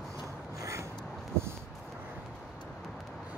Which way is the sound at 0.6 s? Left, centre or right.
Right.